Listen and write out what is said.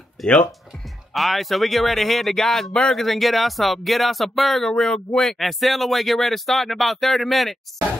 Yep. All right, so we get ready to head to Guy's Burgers and get us a burger real quick. And Sail Away get ready to start in about 30 minutes.